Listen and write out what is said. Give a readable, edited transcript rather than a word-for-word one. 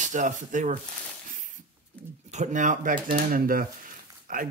Stuff that they were putting out back then, and I